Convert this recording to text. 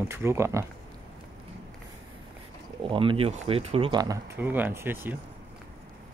图书馆了，我们就回图书馆了，图书馆学习了。